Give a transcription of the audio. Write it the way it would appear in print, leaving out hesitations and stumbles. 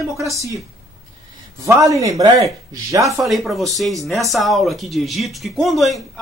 Democracia. Vale lembrar, já falei para vocês nessa aula aqui de Egito, que quando